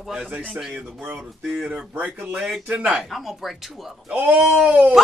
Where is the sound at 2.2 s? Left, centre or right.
Centre.